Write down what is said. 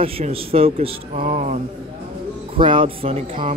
Is focused on crowdfunding.